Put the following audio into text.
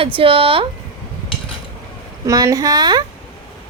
আছো মানহা?